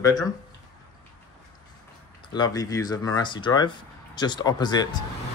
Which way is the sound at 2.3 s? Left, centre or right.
Centre.